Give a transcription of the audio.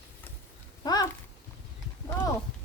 พอ โอ้